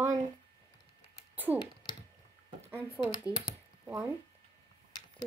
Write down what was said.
1, 2, and 4 of these. 1, 2.